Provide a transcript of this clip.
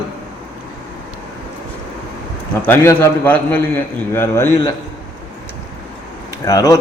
நான் தனியாக சாப்பிட்டு பழக்கமே இல்லைங்க. எனக்கு வேறு வழி இல்லை. யாரோ.